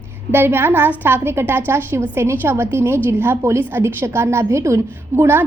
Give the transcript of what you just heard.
दरम्यान आज ठाकरे गटाच्या शिवसेनेच्या वतीने जिल्हा पोलीस अधीक्षकांना भेटून गुन्हा.